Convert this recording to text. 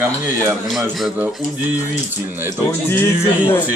Ко мне, я понимаю, что это удивительно. Это удивительно.